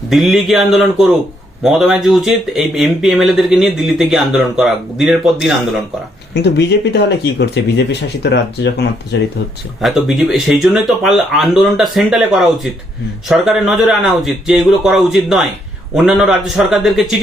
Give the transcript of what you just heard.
দিল্লি গিয়ে আন্দোলন করুক। মমতা ব্যানার্জি উচিত এই এমপি এমএলএদেরকে নিয়ে দিল্লিতে গিয়ে আন্দোলন করা, দিনের পর দিন আন্দোলন করা। কিন্তু বিজেপি তাহলে কি করছে? বিজেপি শাসিত রাজ্য যখন অত্যাচারিত হচ্ছে। হ্যাঁ, তো বিজেপি সেই জন্যই তো আন্দোলনটা সেন্ট্রালে করা উচিত, সরকারের নজরে আনা উচিত যে এগুলো করা উচিত নয়। অন্যান্য রাজ্য সরকারদেরকে চিঠি।